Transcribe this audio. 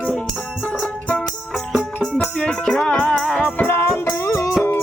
দেখা প্রাণ।